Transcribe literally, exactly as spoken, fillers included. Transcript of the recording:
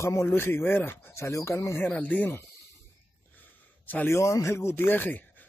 Ramón Luis Rivera, salió Carmen Geraldino, salió Ángel Gutiérrez.